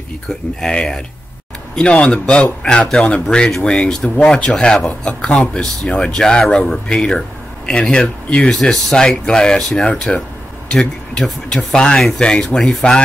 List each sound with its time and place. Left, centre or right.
0.6 s speech: centre